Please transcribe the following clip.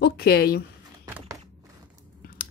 Ok.